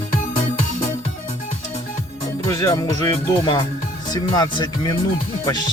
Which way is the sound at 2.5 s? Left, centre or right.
Centre.